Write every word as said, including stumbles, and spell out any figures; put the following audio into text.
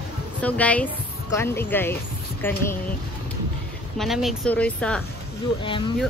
So guys, kuan di guys, kaning manamig suroy sa U M. U